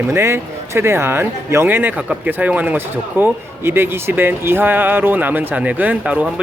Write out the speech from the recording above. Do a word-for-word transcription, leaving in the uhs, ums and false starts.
때문에 최대한 영 엔에 가깝게 사용하는 것이 좋고 이백이십 엔 이하로 남은 잔액은 따로 환불.